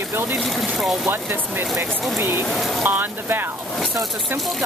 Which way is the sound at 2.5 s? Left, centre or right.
Centre.